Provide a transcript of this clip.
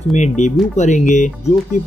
में डेब्यू करेंगे, जो कि।